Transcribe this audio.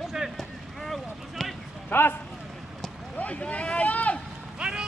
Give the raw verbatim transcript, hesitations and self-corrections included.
Czas!